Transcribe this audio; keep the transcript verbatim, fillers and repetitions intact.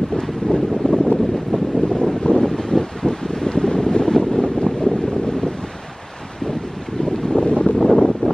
(no speech)